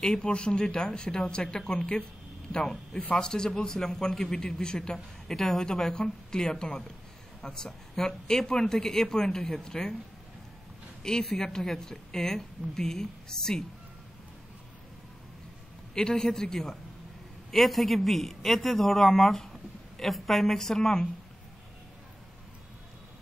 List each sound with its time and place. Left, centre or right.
0.0 s a man's voice: centre
11.0 s a man's voice: centre
15.9 s a man's voice: centre